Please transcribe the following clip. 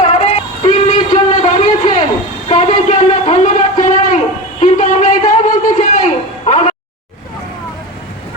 দিল্লির জন্য দাঁড়িয়েছেন, তাদেরকে আমরা ধন্যবাদ জানাই। কিন্তু আমরা এটাও বলতে চাই।